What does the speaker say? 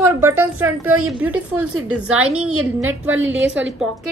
और button front पे, और ये ब्यूटीफुल सी डिजाइनिंग, ये नेट वाली लेस वाली पॉकेट।